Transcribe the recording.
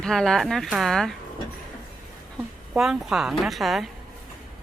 ภาระนะคะ กว้างขวางนะคะ